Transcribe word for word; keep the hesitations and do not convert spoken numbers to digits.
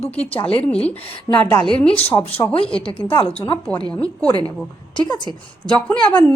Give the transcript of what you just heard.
কি চালের মিল না ডালের মিল, সব সহই এটা কিন্তু আলোচনা পরে আমি করে নেব, ঠিক আছে? যখনই আবার।